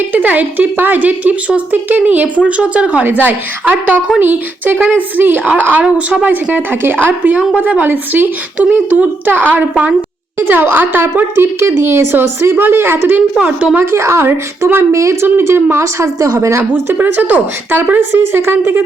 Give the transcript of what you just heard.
দেখতে দেয় টিপ পায় যে টিপ স্বস্তিককে নিয়ে ফুলশয্যার ঘরে যায়। আর তখনই সেখানে শ্রী আর আরও সবাই সেখানে থাকে। আর প্রিয়ংবদা বলে, শ্রী তুমি দুধটা আর পান যাও আর তারপর টিপকে দিয়ে এসো। শ্রী বলে, এতদিন পর তোমাকে আর তোমার মেয়ের জন্য নিজের মা সাজতে হবে না, বুঝতে পেরেছো তো? তারপরে শ্রী সেখান থেকে।